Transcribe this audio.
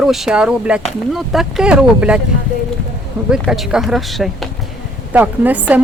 Гроші, а роблять, ну таке роблять. Викачка грошей. Так, несемо.